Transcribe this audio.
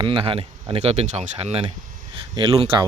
นะฮะนี่อันนี้ก็เป็น2ชั้นนะนี่รุ่นเก่า